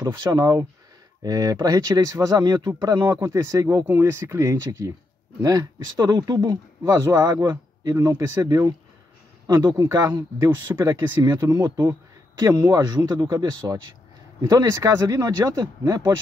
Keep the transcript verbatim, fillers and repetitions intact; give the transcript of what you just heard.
Profissional, é, para retirar esse vazamento, para não acontecer igual com esse cliente aqui, né? Estourou o tubo, vazou a água, ele não percebeu, andou com o carro, deu superaquecimento no motor, queimou a junta do cabeçote. Então nesse caso ali não adianta, né? Pode